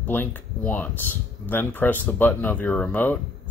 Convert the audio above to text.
Blink once. Then press the button of your remote.